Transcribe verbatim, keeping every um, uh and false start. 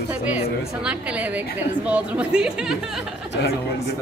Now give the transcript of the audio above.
Tabii Çanakkale'ye bekleriz, Bodrum'a değil. Her zaman.